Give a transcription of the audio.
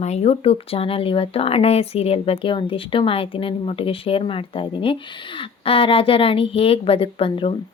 My YouTube channel. ಇವತ್ತು ಅಣ್ಣಯ್ಯ serial ಬಗ್ಗೆ ಒಂದಿಷ್ಟು ಮಾಹಿತಿನ ನಿಮ್ಮೊಟ್ಟಿಗೆ ಶೇರ್ ಮಾಡ್ತಾ ಇದ್ದೀನಿ. ರಾಜಾರಾಣಿ ಹೇಗೆ ಬದುಕು ಬಂದರು?